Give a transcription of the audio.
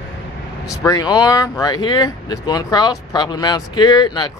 Spring arm right here that's going across, properly mounted, secured, not